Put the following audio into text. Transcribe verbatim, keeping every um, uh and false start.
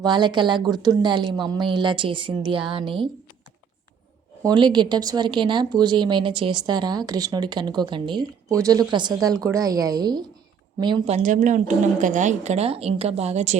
వాళ్ళకి అలా గుర్తుండాలి, మా అమ్మ ఇలా చేసింది అని. ఓన్లీ గెటప్స్ వరకైనా పూజ ఏమైనా చేస్తారా కృష్ణుడికి అనుకోకండి. పూజలు ప్రసాదాలు కూడా అయ్యాయి. మేము పంజాబ్లో ఉంటున్నాం కదా, ఇక్కడ ఇంకా బాగా.